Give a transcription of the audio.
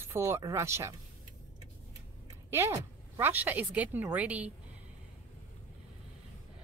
For Russia. Yeah, Russia is getting ready.